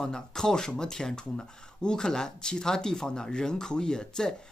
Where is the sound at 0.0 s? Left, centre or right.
Centre.